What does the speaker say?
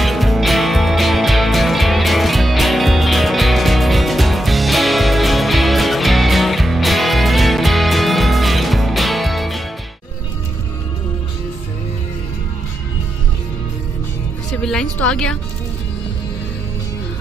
Civil lines तो आ गया।